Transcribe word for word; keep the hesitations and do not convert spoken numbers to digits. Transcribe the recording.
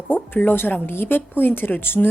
블러셔랑 립에 포인트를 주는.